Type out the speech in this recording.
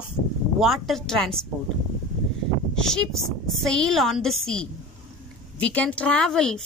Water transport. Ships sail on the sea. We can travel.